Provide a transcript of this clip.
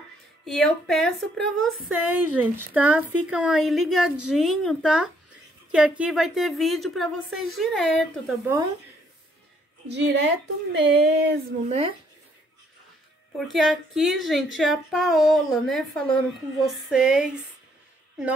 E eu peço pra vocês, gente, tá? Ficam aí ligadinho, tá? Que aqui vai ter vídeo pra vocês direto, tá bom? Direto mesmo, né? Porque aqui, gente, é a Paola, né? Falando com vocês.